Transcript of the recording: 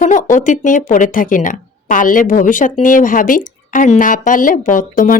কোনো অতীত নিয়ে পড়ে থাকি না, পারলে ভবিষ্যৎ নিয়ে ভাবি, আর না পারলে বর্তমান।